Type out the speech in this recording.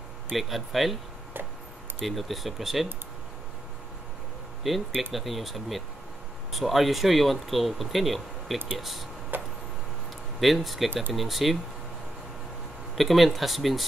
Click add file. Then notice to proceed. Then click natin yung submit. So are you sure you want to continue? Click yes. Then click natin yung save. Document has been